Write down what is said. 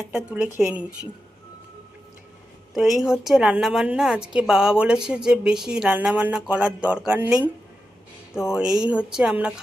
একটা তুলে খেয়ে নিয়েছি। তো এই হচ্ছে রান্নাবান্না। আজকে বাবা বলেছে যে বেশি রান্নাবান্না করার দরকার নেই। তো এই হচ্ছে আমরা।